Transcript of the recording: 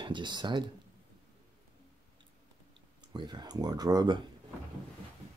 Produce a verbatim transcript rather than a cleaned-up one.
This side with a wardrobe.